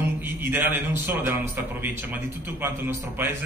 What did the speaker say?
Ideale non solo della nostra provincia, ma di tutto quanto il nostro paese.